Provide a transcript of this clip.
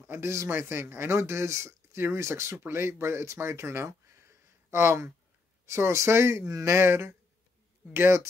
And this is my thing. I know this theory is like super late, but it's my turn now. So say Ned gets